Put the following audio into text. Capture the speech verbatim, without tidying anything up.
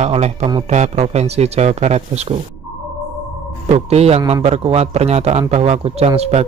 Oleh pemuda Provinsi Jawa Barat, bosku. Bukti yang memperkuat pernyataan bahwa Kujang sebagai